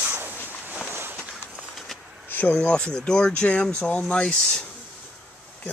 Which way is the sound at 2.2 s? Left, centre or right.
Left.